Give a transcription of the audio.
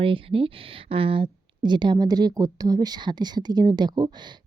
এখানে যেটা আমাদেরকে করতে হবে, সাথে সাথে কিন্তু দেখো।